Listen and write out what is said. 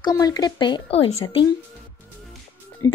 como el crepé o el satín.